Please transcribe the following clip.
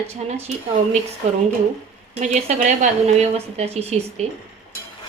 छान अशी मिक्स करून घेऊ, म्हणजे सगळ्या बाजूंना व्यवस्थित अशी शिजते.